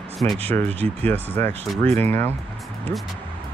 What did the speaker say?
Let's make sure the GPS is actually reading now. Oop.